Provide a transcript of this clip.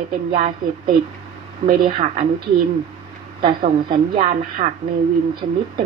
เป็นยาเสพติด ไม่ได้หักอนุทิน แต่ส่งสัญญาณหักเนวินชนิด